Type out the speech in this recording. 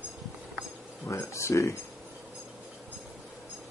Let's see.